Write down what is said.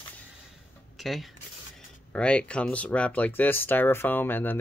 Okay. Right, comes wrapped like this, styrofoam, and then